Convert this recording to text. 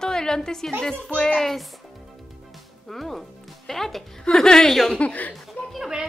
Del antes y el después. Espérate. Yo ya quiero ver.